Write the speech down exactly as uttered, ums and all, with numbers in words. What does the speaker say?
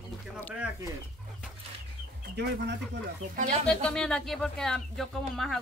Que no crea que yo soy fanático de la sopa. Ya estoy comiendo aquí porque yo como más a